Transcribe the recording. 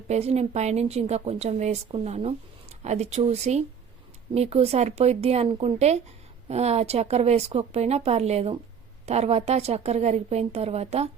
చెప్పేసి నేను పైనుంచి ఇంకా కొంచెం వేసుకున్నాను. అది చూసి మీకు సరిపోయిద్ది అనుకుంటే చక్కెర వేసుకోకపోయినా పర్లేదు. తర్వాత చక్కెర కరిగిపోయిన తర్వాత.